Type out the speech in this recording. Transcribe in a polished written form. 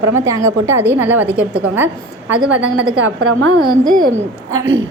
அப்புறமா தேங்காய் போட்டு அதையும் நல்லா வதக்கி எடுத்துக்கோங்க. அது வதங்கினதுக்கு அப்புறமா வந்து.